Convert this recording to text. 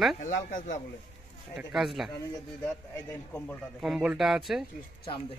না? হ্যাঁ, লাল কাজলা বলে। এটা কাজলা। রানিং এর দুই দাঁত। এই দেখেন কম্বলটা দেখেন। কম্বলটা আছে। চাম দেখেন।